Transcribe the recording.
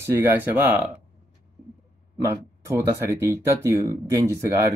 シー会社は、淘汰されていったっていう現実がある。